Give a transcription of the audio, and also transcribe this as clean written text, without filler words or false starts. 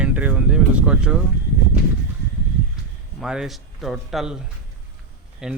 Entry ఉంది, మీరు చూసుకోవచ్చు. మరి టోటల్.